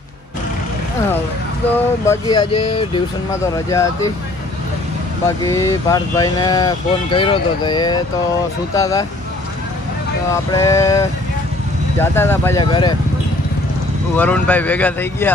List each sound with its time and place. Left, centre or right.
2.0 s speech: centre
5.4 s speech: centre
10.5 s speech: centre
14.1 s speech: centre